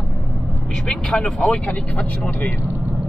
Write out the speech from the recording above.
Ich bin keine Frau, ich kann nicht quatschen und reden.